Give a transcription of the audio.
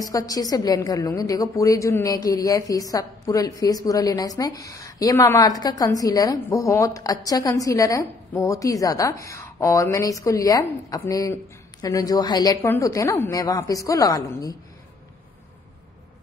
इसको अच्छे से ब्लेंड कर लूंगी। देखो पूरे जो नेक एरिया है, फेस पूरा लेना है इसमें। ये मामाअर्थ का कंसीलर है, बहुत अच्छा कंसीलर है, बहुत ही ज्यादा। और मैंने इसको लिया है अपने जो हाईलाइट पॉइंट होते हैं ना, मैं वहां पे इसको लगा लूंगी।